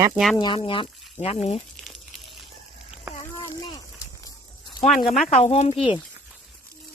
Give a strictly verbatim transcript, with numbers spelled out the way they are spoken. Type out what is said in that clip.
ยับยับยับยับยับนี้ ฮ้อนก็มาเข้าโฮมพี่